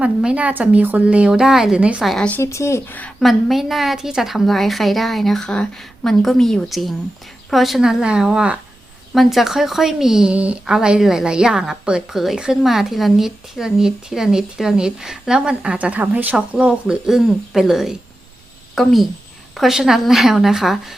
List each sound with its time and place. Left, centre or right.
0.0 s a woman's voice: centre
2.4 s speech: left
3.2 s a woman's voice: centre
10.3 s a woman's voice: centre